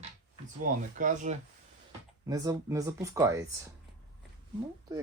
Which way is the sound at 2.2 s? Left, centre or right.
Centre.